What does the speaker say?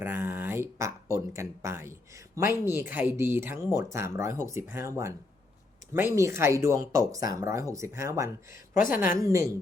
ร้ายปะปนกันไป ไม่มีใครดีทั้งหมด 365 วัน ไม่มีใครดวงตก 365 วัน เพราะฉะนั้น 1